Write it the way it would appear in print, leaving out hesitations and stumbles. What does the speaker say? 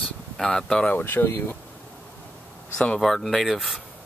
And I thought I would show you some of our native